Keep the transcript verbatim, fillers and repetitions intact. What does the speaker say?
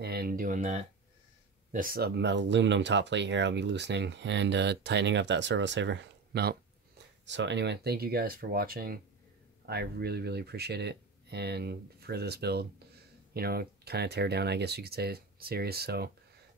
And doing that. This um, aluminum top plate here, I'll be loosening and uh, tightening up that ServoSaver mount. So anyway, thank you guys for watching. I really, really appreciate it. And for this build, you know, kind of tear down, I guess you could say, series. So.